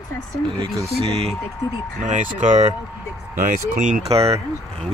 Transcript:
As you can see, nice car, nice clean car. And